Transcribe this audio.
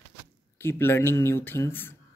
Keep learning new things.